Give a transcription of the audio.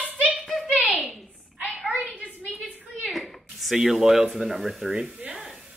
Stick to things! I already just made this clear. So you're loyal to the number 3? Yeah.